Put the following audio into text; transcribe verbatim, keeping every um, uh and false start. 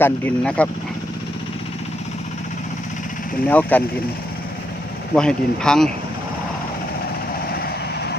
กันดินนะครับ เป็นแนวกันดิน ว่าให้ดินพัง